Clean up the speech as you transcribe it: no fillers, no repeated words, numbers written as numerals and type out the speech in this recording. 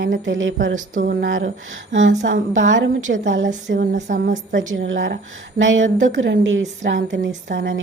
ఆయన తెలియపరుస్తూ ఉన్నారు. భారము చేత అలసి ఉన్న సమస్త జనులారా, నా యొద్దకు రండి, విశ్రాంతిని ఇస్తానని.